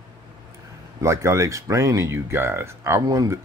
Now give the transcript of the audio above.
Like I explained to you guys, I